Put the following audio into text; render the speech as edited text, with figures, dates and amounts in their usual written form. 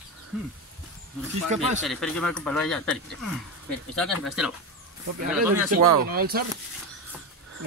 ¿Sí es capaz? Espere, espere, yo me voy para allá, espere. Espere, está acá, para este lado. Papi, hágase Wow. No va a alzar.